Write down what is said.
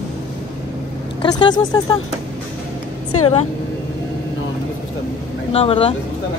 ¿Crees que les gusta esta? Sí, ¿verdad? No, no les gusta mucho. No, ¿verdad? Les gusta la